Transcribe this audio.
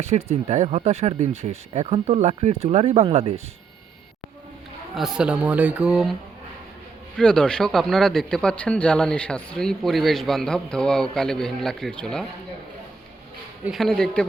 গ্যাসের চিন্তায় হতাশার দিন শেষ, এখন তো লাকড়ির চুলারই বাংলাদেশ। আসসালামু আলাইকুম প্রিয় দর্শক, আপনারা দেখতে পাচ্ছেন জ্বালানি সাশ্রয়ী পরিবেশ বান্ধব ধোঁয়া ও কালিবিহীন লাকড়ির চুলা। এখানে দেখতে